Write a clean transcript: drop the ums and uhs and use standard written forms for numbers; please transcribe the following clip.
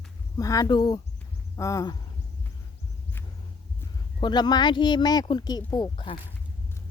มาดู ผลไม้ที่แม่คุณกิปลูกค่ะ